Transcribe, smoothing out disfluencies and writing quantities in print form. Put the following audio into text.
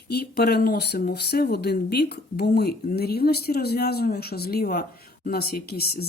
І переносимо все в один бік, бо ми нерівності розв'язуємо, якщо зліва у нас якісь.